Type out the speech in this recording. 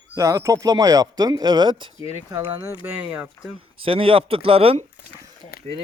Yani toplama yaptın. Evet. Geri kalanı ben yaptım. Senin yaptıkların?